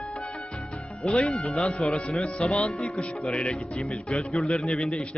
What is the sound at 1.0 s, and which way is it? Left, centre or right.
Speech, left.